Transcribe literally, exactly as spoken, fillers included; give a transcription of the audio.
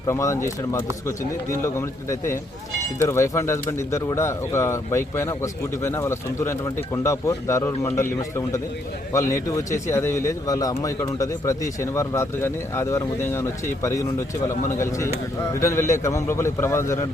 ప్రమాదం చేసినట్టు మా దృష్టికి వచ్చింది. దీనిలో గమనించినట్టయితే ఇద్దరు wife and husband ఇద్దరు కూడా ఒక బైక్ పైన, ఒక స్కూటీ పైన వాళ్ళ సొంతూరు అయినటువంటి కొండాపూర్, ధారూర్ మండల్ లిమిట్స్లో ఉంటుంది. వాళ్ళ నేటివ్ వచ్చేసి అదే విలేజ్. వాళ్ళ అమ్మ ఇక్కడ ఉంటుంది. ప్రతి శనివారం రాత్రి కానీ ఆదివారం ఉదయం కానీ వచ్చి పరిగి నుండి వచ్చి వాళ్ళ అమ్మను కలిసి రిటర్న్ వెళ్ళే క్రమం లోపల ఈ ప్రమాదం జరిగిన.